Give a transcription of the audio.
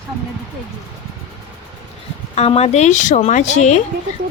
সামনের দিকে এগিয়ে যাই। আমাদের সমাজে।